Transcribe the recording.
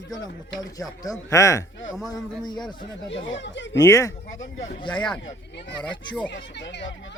Bir dönem muhtarlık yaptım He. ama ömrümün yarısına bedel oldu. Niye? Yayan, araç yok.